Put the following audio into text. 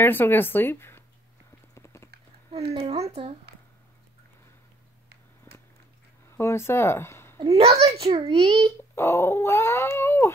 Parents don't get to sleep? When they want to. What's that? Another tree! Oh, wow!